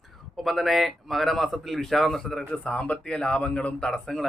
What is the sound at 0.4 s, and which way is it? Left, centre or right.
Speech, centre.